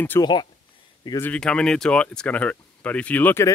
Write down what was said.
Too hot, because if you come in here too hot, it's gonna hurt. But if you look at it,